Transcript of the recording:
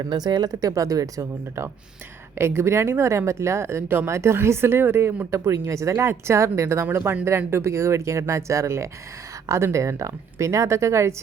സേലത്തെത്തിയപ്പോൾ അത് മേടിച്ചു തോന്നുന്നുണ്ട് കേട്ടോ. എഗ്ഗ് ബിരിയാണി എന്ന് പറയാൻ പറ്റില്ല, ടൊമാറ്റോ റൈസിൽ ഒരു മുട്ട പുഴുങ്ങി വെച്ചത്. അല്ല അച്ചാറുണ്ട് കേട്ടോ, നമ്മൾ പണ്ട് 2 രൂപയ്ക്കൊക്കെ മേടിക്കാൻ കിട്ടുന്ന അച്ചാറില്ലേ, അതുണ്ടായിരുന്നു കേട്ടോ. പിന്നെ അതൊക്കെ കഴിച്ച്.